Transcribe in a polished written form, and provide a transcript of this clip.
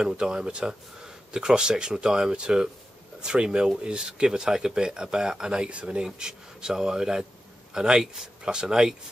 Diameter. The cross-sectional diameter 3 mil is, give or take a bit, about an eighth of an inch. So I would add an eighth plus an eighth.